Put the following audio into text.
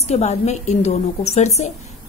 इसके बाद में इन दोनों को फिर से।